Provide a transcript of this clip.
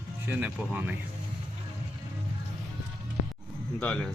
Ще непоганий. Далі.